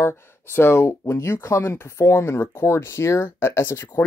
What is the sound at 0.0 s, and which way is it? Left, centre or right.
Speech, left.